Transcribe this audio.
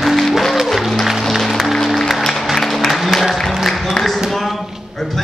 You guys playing in Columbus tomorrow? Are we playing?